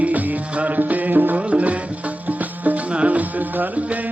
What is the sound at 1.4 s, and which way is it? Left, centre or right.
Music, right.